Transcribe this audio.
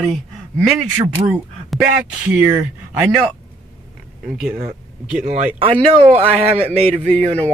Miniature Brute back here. I know I'm getting light. I know I haven't made a video in a